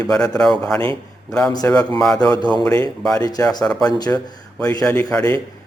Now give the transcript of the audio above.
भरतराव घाणे, ग्रामसेवक माधव धोंगडे, बारीच्या सरपंच वैशाली खाडे.